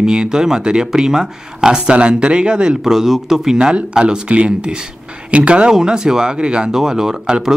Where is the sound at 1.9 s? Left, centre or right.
Right.